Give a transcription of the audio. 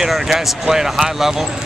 Get our guys to play at a high level.